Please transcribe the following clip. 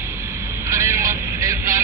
Karaelmas Eczane.